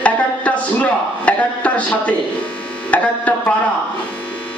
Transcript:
এক একটা সূরা এক একটার সাথে এক একটা পারা।